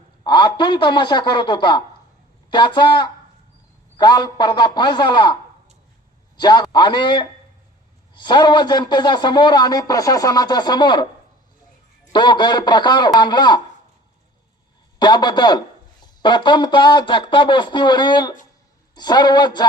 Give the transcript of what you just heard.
आतून तमाशा करत होता, त्याचा काल पर्दाफाश झाला. ज्या आणि सर्व जनतेच्या समोर आणि प्रशासनाच्या समोर तो गैरप्रकार आणला, त्याबद्दल प्रथमतः जगताप वस्तीवरील सर्व.